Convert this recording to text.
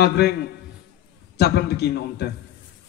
Breng chaprang diki no omte.